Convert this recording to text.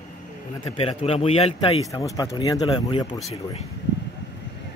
Una temperatura muy alta y estamos patoneando la memoria por Siloé.